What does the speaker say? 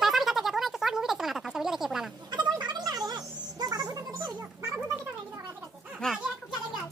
पैसा भी खर्चा किया तो ना एक short movie type से बनाता था, उसका वीडियो देखिए पुराना। अच्छा तो बाबा नहीं बना रहे हैं जो बाबा भूत बन के देखिए वीडियो, बाबा भूत बन के कर रहे हैं वीडियो ऐसे करके। हां, ये है खुफिया जंगल।